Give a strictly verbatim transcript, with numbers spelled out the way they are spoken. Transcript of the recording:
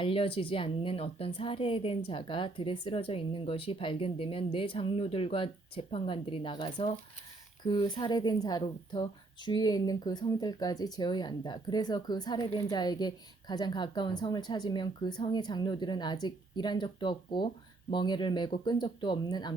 알려지지 않는 어떤 살해된 자가 들에 쓰러져 있는 것이 발견되면 네 장로들과 재판관들이 나가서 그 살해된 자로부터 주위에 있는 그 성들까지 재어야 한다. 그래서 그 살해된 자에게 가장 가까운 성을 찾으면 그 성의 장로들은 아직 일한 적도 없고 멍에를 메고 끈 적도 없는.